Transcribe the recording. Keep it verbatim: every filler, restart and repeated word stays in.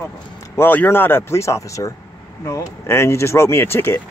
Well, you're not a police officer. No. And you just wrote me a ticket.